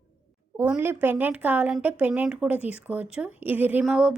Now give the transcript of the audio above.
Only pendant కావాలంటే pendant కూడా తీసుకోవచ్చు. ఇది రిమూవబుల్.